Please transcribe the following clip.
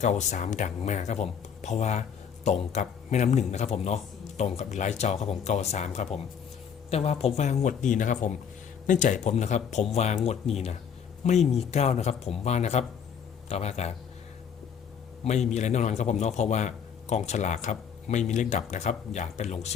93 ดังมากครับผม เพราะว่าตรงกับแม่น้ำหนึ่งนะครับผมเนาะตรงกับไลฟ์เจ้าครับผม93ครับผม แต่ว่าผมว่างวดนี้นะครับผมในใจผมนะครับ ผมว่างวดนี้นะไม่มี9นะครับ ผมว่านะครับ แต่ว่าก็ ไม่มีอะไรแน่นอนครับผมเนาะเพราะว่ากองฉลากครับไม่มีเลขดับนะครับ อย่าไปหลงเชื่อ